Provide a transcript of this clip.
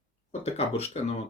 От така бурштинова.